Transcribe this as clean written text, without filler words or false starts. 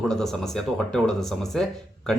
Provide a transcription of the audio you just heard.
ಹುಳದ ಸಮಸ್ಯೆ ಅಥವಾ ಹೊಟ್ಟೆ ಹುಳದ ಸಮಸ್ಯೆ.